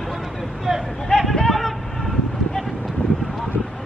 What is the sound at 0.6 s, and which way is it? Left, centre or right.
Hubbub, centre.